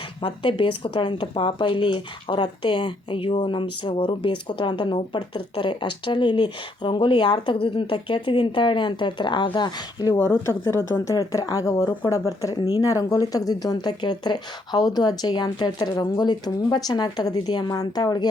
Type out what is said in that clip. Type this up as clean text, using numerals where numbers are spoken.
ಮತ್ತೆ ಬೇಸ್ಕೋತಾಳೆ ಅಂತ ಪಾಪ ಇಲ್ಲಿ ಅವ್ರ ಅತ್ತೆ ಅಯ್ಯೋ ನಮ್ಮ ವರು ಬೇಸ್ಕೋತಾಳೆ ಅಂತ ನೋವು ಪಡ್ತಿರ್ತಾರೆ. ಅಷ್ಟರಲ್ಲಿ ಇಲ್ಲಿ ರಂಗೋಲಿ ಯಾರು ತೆಗ್ದಿದ್ದು ಅಂತ ಕೇಳ್ತಿದ್ದೀನಿ ತಾಳೆ ಅಂತ ಹೇಳ್ತಾರೆ. ಆಗ ಇಲ್ಲಿ ವರು ತೆಗ್ದಿರೋದು ಅಂತ ಹೇಳ್ತಾರೆ. ಆಗ ವರು ಕೂಡ ಬರ್ತಾರೆ. ನೀನಾ ರಂಗೋಲಿ ತೆಗ್ದಿದ್ದು ಅಂತ ಕೇಳ್ತಾರೆ. ಹೌದು ಅಜ್ಜಯ್ಯ ಅಂತ ಹೇಳ್ತಾರೆ. ರಂಗೋಲಿ ತುಂಬ ಚೆನ್ನಾಗಿ ತೆಗ್ದಿದೀಯಮ್ಮ ಅಂತ ಅವಳಿಗೆ.